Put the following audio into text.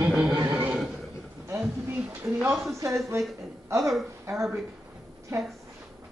And he also says, like in other Arabic texts,